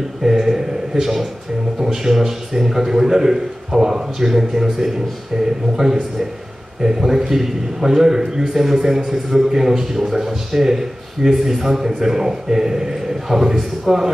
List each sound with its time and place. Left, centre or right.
0.2 s a man's voice: centre
6.8 s a man's voice: centre